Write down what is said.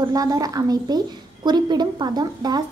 பொருளாதார அமைப்பை குறிப்பிடும் பதம் டேஸ்.